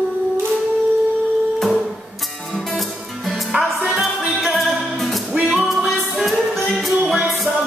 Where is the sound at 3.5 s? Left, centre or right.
Centre.